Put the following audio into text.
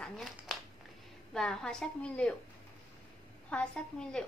Nhé. Và hoa sáp nguyên liệu. Hoa sáp nguyên liệu.